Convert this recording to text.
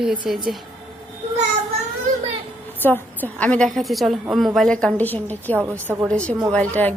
হয়েছে এই যে। চ চ, আমি দেখাচ্ছি, চলো। ওর মোবাইলের কন্ডিশনটা কি অবস্থা করেছে মোবাইলটা।